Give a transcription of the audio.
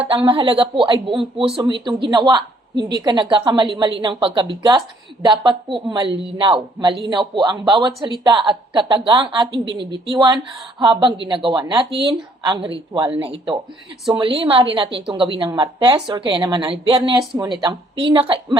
Ang mahalaga po ay buong puso mo itong ginawa. Hindi ka nagkakamali-mali ng pagkabigkas. Dapat po malinaw. Malinaw po ang bawat salita at katagang ating binibitiwan habang ginagawa natin ang ritual na ito. So muli, maaari natin itong gawin ng Martes or kaya naman ang Biyernes, ngunit ang pinaka